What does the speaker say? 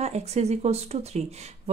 X is equals to 3.